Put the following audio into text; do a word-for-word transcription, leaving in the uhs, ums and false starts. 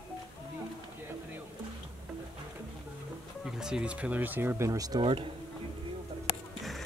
You can see these pillars here have been restored.